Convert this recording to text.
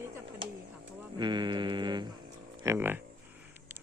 นี่จะพอดีค่ะ เพราะว่ามัน อืม เห็นไหม